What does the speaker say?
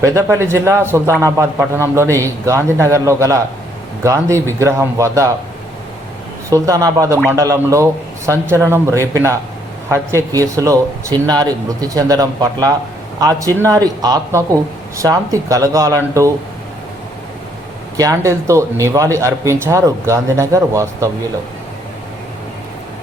పెద్దపల్లి జిల్లా సుల్తానాబాద్ పట్టణంలోని గాంధీనగర్లో గల గాంధీ విగ్రహం వద్ద సుల్తానాబాద్ మండలంలో సంచలనం రేపిన హత్య కేసులో చిన్నారి మృతి చెందడం పట్ల ఆ చిన్నారి ఆత్మకు శాంతి కలగాలంటూ క్యాండిల్తో నివాళి అర్పించారు గాంధీనగర్ వాస్తవ్యులు.